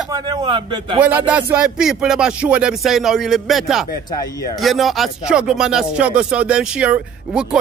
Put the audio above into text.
Man, they want better. Well, and that's why people dem a show dem seh it nuh really better. Better here. You know, a struggle, man, a struggle. So dem share, we